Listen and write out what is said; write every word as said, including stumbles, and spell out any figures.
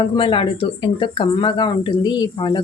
గుమగుమలాడుతూ ఎంతో కమ్మగా ఉంటుంది ఈ పాలకూర.